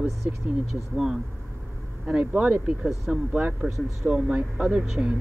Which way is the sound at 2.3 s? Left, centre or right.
Centre.